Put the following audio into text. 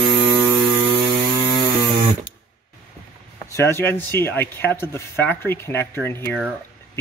So as you guys can see, I kept the factory connector in here.